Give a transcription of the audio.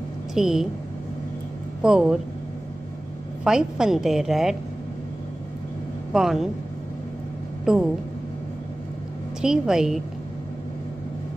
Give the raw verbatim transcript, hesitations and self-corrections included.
Three, four, five फंदे red, one, two, three white.